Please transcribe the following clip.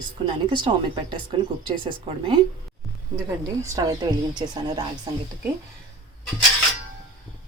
తీసుకున్నాను. ఇంకా స్టవ్ మీద పెట్టేసుకొని కుక్ చేసేసుకోవడమే. ఎందుకంటే స్టవ్ అయితే వెలిగించేసాను రాగి సంగటికి.